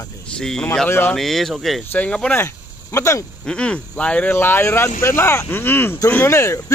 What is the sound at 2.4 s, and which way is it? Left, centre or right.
Speech, left.